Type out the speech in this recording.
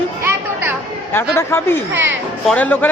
এতটা। এতটা খাবি? হ্যাঁ। পরের লোকের।